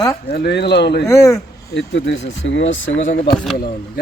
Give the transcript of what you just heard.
Ya, loi no loi. Etto de, sengma, sengma sangge basu wala.